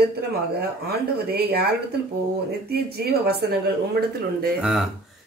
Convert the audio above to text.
ஆண்டவரே, யாரிடத்தில் போவோம்? நித்திய ஜீவ வசனங்கள் உம்மிடத்தில் உண்டு.